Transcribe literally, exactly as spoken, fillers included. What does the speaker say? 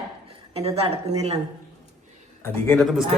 അതിന്റെ അടക്കുന്നില്ല. അധികം ഇതിനകത്ത് ബിസ്ക്കറ്റ്.